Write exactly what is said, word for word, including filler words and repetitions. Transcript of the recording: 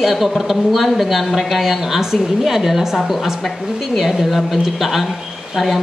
Atau pertemuan dengan mereka yang asing ini adalah satu aspek penting ya dalam penciptaan karya.